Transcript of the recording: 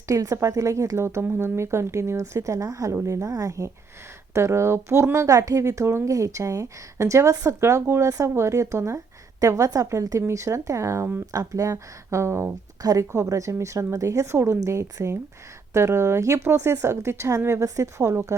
स्टीलचं पातेलं घेतलं होतं म्हणून मी कंटिन्युअसली त्याला हलवलेलं आहे. तर पूर्ण गाठी वितळून घ्यायच्या आहे आणि जेव्हा सगळा गूळ असा वर येतो ना, तेव्हाच आपल्याला ते मिश्रण त्या आपल्या खारी खोबऱ्याच्या मिश्रणमध्ये हे सोडून द्यायचं आहे. तर ही प्रोसेस अगदी छान व्यवस्थित फॉलो करा.